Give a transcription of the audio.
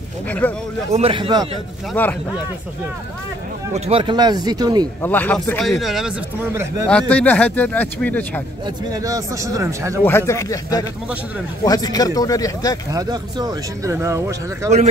ومرحبا. مرحبا. وتبارك الله الزيتوني. الله يحفظك ليك. على مازال في التمر مرحبا. اعطينا هذا الاثمنه شحال؟ الاثمنه على 16 درهم شحال. وهذاك اللي حداك؟ هذا 18 درهم. وهذيك الكرتونه اللي حداك؟ هذا 25 درهم. ها هو شحال.